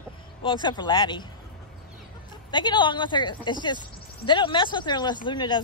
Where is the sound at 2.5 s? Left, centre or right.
Centre.